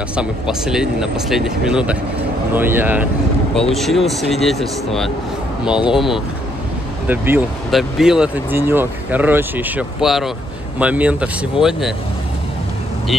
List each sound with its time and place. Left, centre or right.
0.1 s speech: centre
11.6 s speech: left